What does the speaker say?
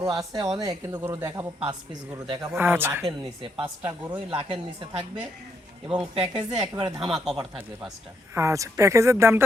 গরু আছে অনেক, কিন্তু গরু দেখাবো 5 পিস গরু দেখাবো। লাখের নিচে 5টা গরুই লাখের নিচে থাকবে এবং প্যাকেজে একেবারে ধামাকা অফার থাকবে 5টা। আচ্ছা, প্যাকেজের দামটা?